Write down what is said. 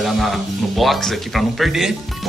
No box aqui para não perder.